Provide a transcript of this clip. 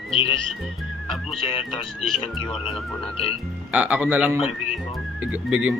GCash app mo, sir, tapos i-scan QR na lang po natin. Ah, ako na lang mag Pakibigay po. Bigay.